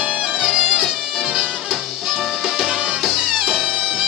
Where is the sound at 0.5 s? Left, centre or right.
Centre.